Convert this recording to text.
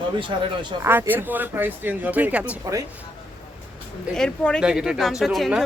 সবই 950। আচ্ছা। এরপরে প্রাইস চেঞ্জ হবে একটু পরে। এরপরে কিন্তু দামটা চেঞ্জ।